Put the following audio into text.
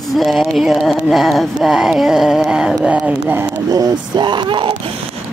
Say you're not fire,